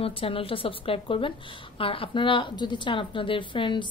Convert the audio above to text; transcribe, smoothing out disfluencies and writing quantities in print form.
আমার চ্যানেলটা সাবস্ক্রাইব করবেন। আর আপনারা যদি চান আপনাদের ফ্রেন্ডস।